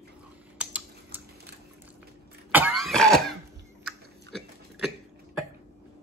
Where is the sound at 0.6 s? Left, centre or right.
Centre.